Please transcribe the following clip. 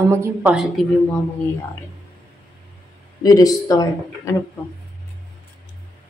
Maging positive yung mga mangyayari. With the Star. Ano pa?